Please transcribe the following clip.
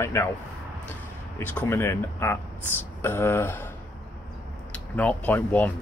Right now, it's coming in at 0.1.